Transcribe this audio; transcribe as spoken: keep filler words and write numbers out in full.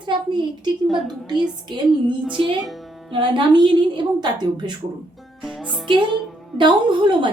আপনি একটি কিংবা দুটি স্কেল নিচে নামিয়ে নিন এবং তাতে অভ্যেস করুন। স্কেল ডাউন হলো মানে।